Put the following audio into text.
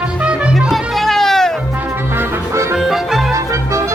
Hip hop.